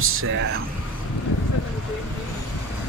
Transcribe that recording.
Yeah.